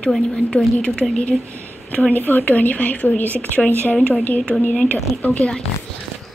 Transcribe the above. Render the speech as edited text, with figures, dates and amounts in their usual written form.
21, 22, 23, 24, 25, 26, 27, 28, 29, 30. Okay guys.